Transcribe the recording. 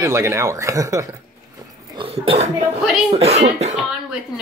In like an hour. Putting pants on with